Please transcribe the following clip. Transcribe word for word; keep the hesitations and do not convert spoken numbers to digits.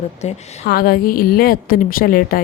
ಇರುತ್ತೆ. ಹಾಗಾಗಿ ಇಲ್ಲೇ ಹತ್ತು ನಿಮಿಷ ಲೇಟ್ ಆಯಿತು.